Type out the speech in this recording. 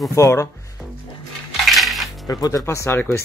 Un foro per poter passare questi.